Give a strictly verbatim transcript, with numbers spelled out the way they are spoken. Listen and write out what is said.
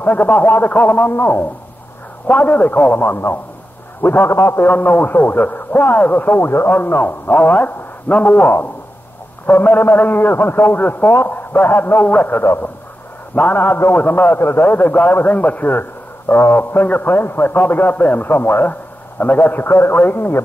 Think about why they call them unknown. Why do they call them unknown? We talk about the unknown soldier. Why is a soldier unknown? All right? Number one, for many, many years when soldiers fought, they had no record of them. Now, I know how it goes in America today. They've got everything but your uh, fingerprints. They probably got them somewhere. And they got your credit rating, your